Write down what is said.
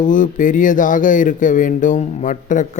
பெரியதாக இருக்க வேண்டும். மற்ற.